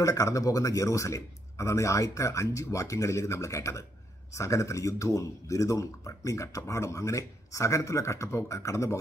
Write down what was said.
കടന്നു പോകുന്ന ജെറൂസലേം, അതാണ് ആദ്യത്തെ 5 വാക്യങ്ങളിൽ നമ്മൾ കേട്ടത്. സകലത്തിൽ യുദ്ധവും ദുരിതവും പട്ടിണിയും കഷ്ടപ്പാടും, അങ്ങനെ സകലത്തിലുള്ള കടന്നു പോകുന്ന.